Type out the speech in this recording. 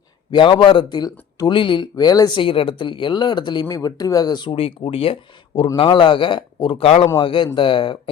வியாபாரத்தில், தொழிலில், வேலை செய்கிற இடத்தில் எல்லா இடத்துலையுமே வெற்றி வாகை சூடக்கூடிய ஒரு நாளாக, ஒரு காலமாக இந்த.